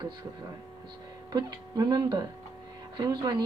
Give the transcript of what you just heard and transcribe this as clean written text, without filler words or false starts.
Good subscribers. But remember, I think it was my